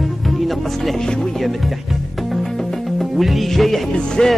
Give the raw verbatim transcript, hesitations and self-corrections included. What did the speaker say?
ينقص له شوية من تحت، واللي جايح بزاف.